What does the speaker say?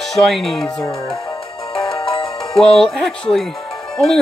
Shinies or... Well, actually, only